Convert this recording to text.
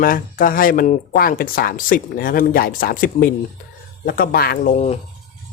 ไหมก็ให้มันกว้างเป็น 30 นะครับ ให้มันใหญ่เป็น30 มิล แล้วก็บางลง